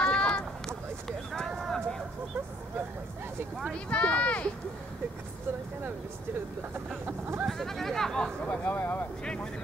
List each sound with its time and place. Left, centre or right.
0.0 s a sound: centre
3.7 s speech: centre
7.1 s speech: right
7.4 s chatter: centre
8.5 s speech: left
9.2 s speech: centre